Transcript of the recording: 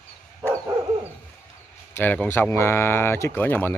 Đây là con sông trước cửa nhà mình.